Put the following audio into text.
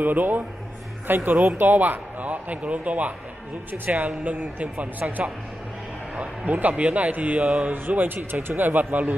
Và đỗ. Thanh chrome to bản, đó, thanh chrome to bản giúp chiếc xe nâng thêm phần sang trọng. Đó, bốn cảm biến này thì giúp anh chị tránh chướng ngại vật và lùi.